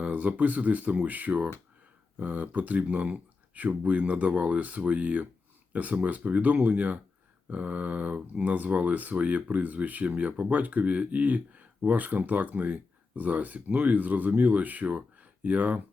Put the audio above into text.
Записуйтесь, тому що потрібно, щоб ви надавали свої смс-повідомлення, назвали своє прізвище, ім'я по батькові і ваш контактний засіб. Ну і зрозуміло, що я